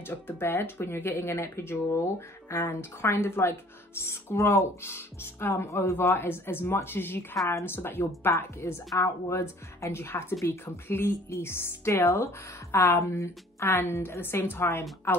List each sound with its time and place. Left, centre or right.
0.0 s speech: left
13.7 s speech: left